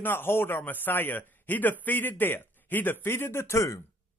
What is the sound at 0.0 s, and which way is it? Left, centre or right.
A man's voice, left.